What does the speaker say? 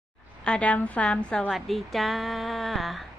อดัมฟาร์มสวัสดีจ้า